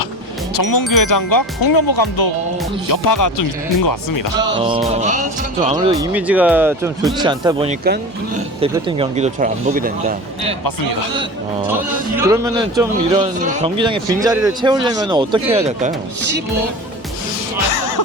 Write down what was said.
정몽규 회장과 홍명보 감독 여파가 좀 있는 것 같습니다. 좀 아무래도 이미지가 좀 좋지 않다 보니까 대표팀 경기도 잘 안 보게 된다. 맞습니다. 그러면은 좀 이런 경기장의 빈자리를 채우려면 어떻게 해야 될까요?